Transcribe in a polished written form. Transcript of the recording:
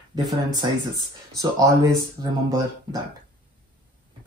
different sizes. So always remember that.